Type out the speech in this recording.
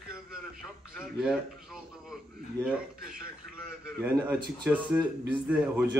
Ederim. Çok güzel bir sürpriz oldu bu. Çok teşekkürler ederim. Yani açıkçası biz de hocam.